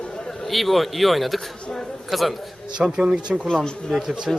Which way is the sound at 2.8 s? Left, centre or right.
Right.